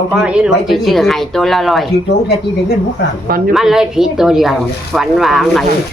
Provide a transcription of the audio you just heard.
ก็อีหลวงสิซื้อให้ตัวละ100 ที่ตรงแค่ที่ได้เงิน6 ล้าน ฝันอยู่ มันเลยผิดตัวเดียว ฝันว่าไหน